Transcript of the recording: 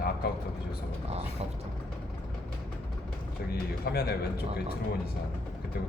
아까부터 Visual Server. 아, 아까부터. 저기 화면에 왼쪽에 들어온 이상 그때부터.